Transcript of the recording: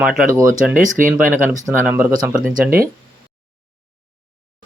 మాట్లాడుకోవచ్చండి. Screen పైన కనిపిస్తున్న నెంబర్కు సంప్రదించండి.